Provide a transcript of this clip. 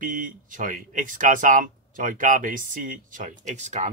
B 除 x 加3，再加俾 C 除 x 減。